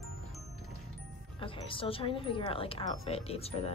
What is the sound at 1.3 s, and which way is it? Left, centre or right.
Speech, centre.